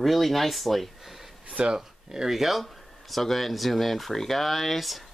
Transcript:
Really nicely. So here we go. So I'll go ahead and zoom in for you guys.